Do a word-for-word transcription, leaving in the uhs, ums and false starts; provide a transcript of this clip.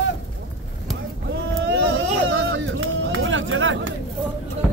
Celal.